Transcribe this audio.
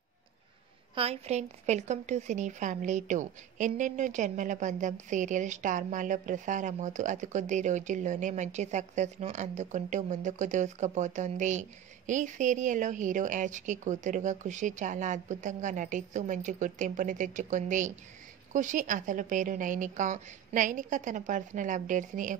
Hi friends, welcome to Cine Family 2. ఎన్నెన్నో జన్మల బంధం సీరియల్ స్టార్ మాలో ప్రసారమవుతూ అతి కొద్ది రోజుల్లోనే మంచి సక్సెస్ను అందుకుంటూ ముందుకు దూసుకుపోతుంది. ఈ సీరియల్లో హీరో యాష్కి కూతురుగా ఖుషి చాలా అద్భుతంగా నటిస్తూ మంచి గుర్తింపును తెచ్చుకుంది. ఖుషి అసలు పేరు నైనిక. నైనిక తన పర్సనల్ అప్డేట్స్ని